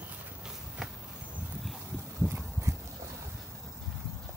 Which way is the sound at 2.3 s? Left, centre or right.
Right.